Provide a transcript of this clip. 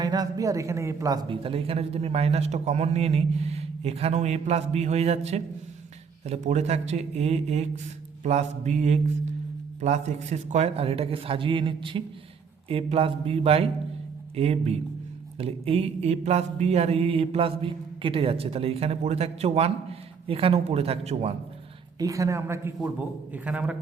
Minus B আর এখানে এ plus B. তাহলে এখানে যদি আমি মাইনাসটা কমন নিয়ে নিই, এখানেও এ প্লাস বি হয়ে যাচ্ছে। তাহলে পড়ে থাকছে a x plus b x plus x square, আর এটাকে সাজিয়ে নিচ্ছি a plus b by a b। তাহলে এই এ প্লাস বি আর এই এ প্লাস বি কেটে যাচ্ছে, তাহলে এখানে পড়ে থাকছে ওয়ান, এখানেও পড়ে থাকছে ওয়ান। এইখানে আমরা কি করব? এখানে আমরা